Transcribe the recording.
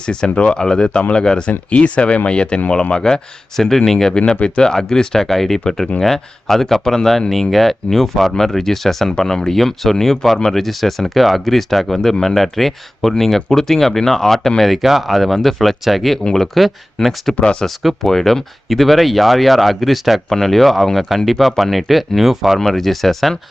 சென்றோ அல்லது தமிழக அரசின் இ சேவை மையத்தின் மூலமாக சென்று நீங்கள் விண்ணப்பித்து அக்ரிஸ்டாக் ஐடி பெற்றுக்குங்க. அதுக்கப்புறம் தான் நீங்கள் new farmer registration பண்ண முடியும். So new farmer ரிஜிஸ்ட்ரேஷனுக்கு அக்ரிஸ்டாக் வந்து மேண்டேட்ரி. ஒரு நீங்கள் கொடுத்தீங்க அப்படின்னா ஆட்டோமேட்டிக்காக அது வந்து ஃப்ளச் ஆகி உங்களுக்கு நெக்ஸ்ட் ப்ராசஸ்க்கு போயிடும். இதுவரை யார் யார் அக்ரிஸ்டாக் பண்ணலையோ அவங்க கண்டிப்பாக பண்ணிவிட்டு new farmer registration.